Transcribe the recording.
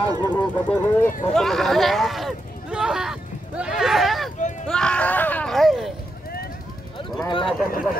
کٽي پيو سخت مقابلو آ.